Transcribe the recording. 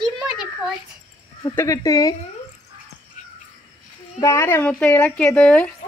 മുത്തുകിട്ടി. ഇതാരാ മുത്ത ഇളക്കിയത്?